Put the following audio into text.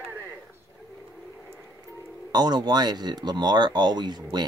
I don't know why is it Lamar always wins.